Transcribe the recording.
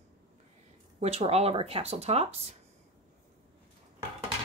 which were all of our capsule tops.